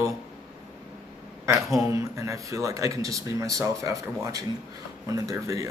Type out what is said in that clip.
At home, and I feel like I can just be myself after watching one of their videos.